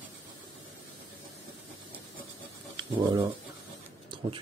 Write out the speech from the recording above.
Voilà. 38.